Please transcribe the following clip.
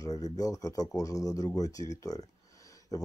Ребенка, только уже на другой территории.